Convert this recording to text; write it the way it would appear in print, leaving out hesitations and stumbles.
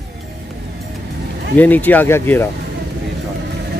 ये नीचे आ गया घेरा।